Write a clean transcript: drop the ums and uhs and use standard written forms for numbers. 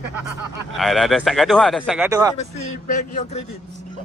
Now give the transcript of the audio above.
Ah, dah start gaduh lah, dah start gaduh lah. Mesti bank your credit.